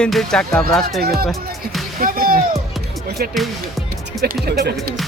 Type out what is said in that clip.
চাকা ব্রাস্ট হয়ে গেছে।